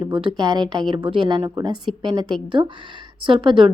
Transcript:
ಆಗಿರ್ಬೋದು, ಕ್ಯಾರೆಟ್ ಆಗಿರ್ಬೋದು, ಎಲ್ಲನೂ ಕೂಡ ಸಿಪ್ಪೆನ ತೆಗೆದು ಸ್ವಲ್ಪ ದೊಡ್ಡ.